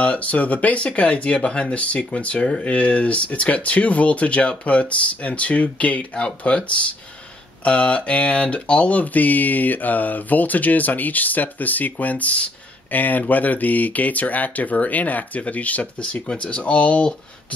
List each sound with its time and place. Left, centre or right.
0.0 s speech: left